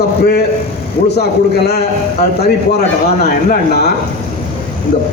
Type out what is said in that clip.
தப்பு, முழுசா கொடுக்கல, அது தனி போராட்டம். ஆனால் என்னன்னா இந்த